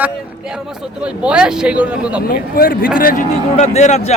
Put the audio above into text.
13 মাস 14 মাস বয়স, সেই গরুর 90। 90-এর ভিতরে যদি গরুটা দে রাজ্জা।